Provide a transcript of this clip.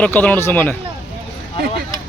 ರೊಕ್ಕ ಅದ ನೋಡು ಸುಮ್ಮನೆ.